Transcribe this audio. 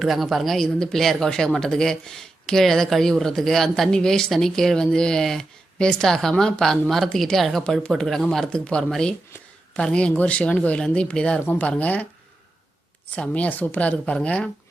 இருக்காங்க பாருங்கள். இது வந்து பிள்ளையாருக்கு அபிஷேகம் பண்ணுறதுக்கு, கீழே எதாவது கழுவி விட்றதுக்கு, அந்த தண்ணி வேஸ்ட் தண்ணி கீழே வந்து வேஸ்ட் ஆகாமல் அந்த மரத்துக்கிட்டே அழகாக பழுப்பு போட்டுக்கிறாங்க, மரத்துக்கு போகிற மாதிரி. பாருங்கள், எங்கள் ஊர் சிவன் கோயில் வந்து இப்படி தான் இருக்கும் பாருங்கள். செம்மையாக சூப்பராக இருக்குது பாருங்கள்.